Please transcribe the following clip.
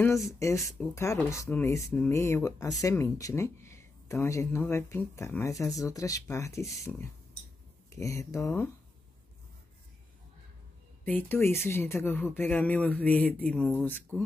Menos o caroço do meio, esse no meio, a semente, né? Então, a gente não vai pintar, mas as outras partes sim, ó. Aqui ao redor. Feito isso, gente, agora eu vou pegar meu verde musgo.